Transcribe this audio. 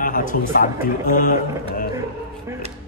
他抽3丢2。